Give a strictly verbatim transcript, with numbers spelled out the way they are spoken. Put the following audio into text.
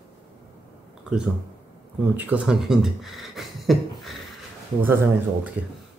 그래서 그러면 직각삼각형인데 오사삼에서 어떻게?